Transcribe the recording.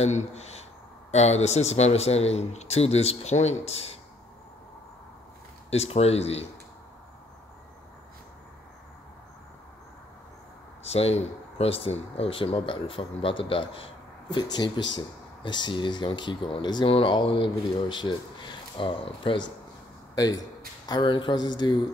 And the sense of understanding to this point is crazy. Same, Preston. Oh shit, my battery fucking about to die. 15%. Let's see, it's gonna keep going. It's going all in the video and shit. Preston. Hey, I ran across this dude.